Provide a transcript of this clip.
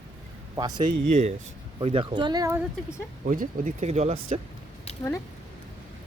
পাশেই ইয়ে, ওই দেখো। জলের আওয়াজ হচ্ছে কিসে? ওই যে ওদিক থেকে জল আসছে। মানে?